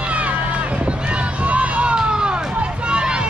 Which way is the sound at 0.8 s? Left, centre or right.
Right.